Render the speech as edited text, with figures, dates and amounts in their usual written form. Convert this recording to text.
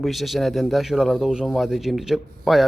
Bu hisse senedinde şuralarda uzun vadeci gidecek. Bayağı.